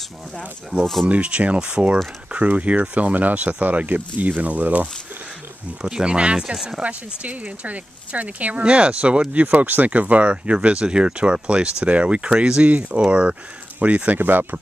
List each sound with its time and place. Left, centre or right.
0.7 s speech: right
5.8 s speech: centre
6.8 s speech: right
14.1 s speech: right